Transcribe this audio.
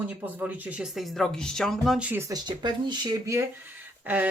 Nie pozwolicie się z tej drogi ściągnąć, jesteście pewni siebie.